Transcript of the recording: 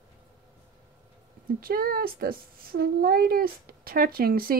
Just the slightest touching. See,